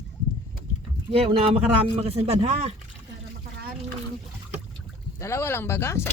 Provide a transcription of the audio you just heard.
Yeah, una makarami magasibad ha. Para makarami. Dalawa lang baga sa